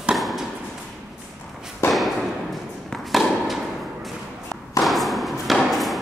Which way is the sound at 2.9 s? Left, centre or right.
Centre.